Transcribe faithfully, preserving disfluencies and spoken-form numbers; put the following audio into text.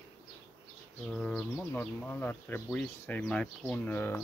În mod normal ar trebui să-i mai pun.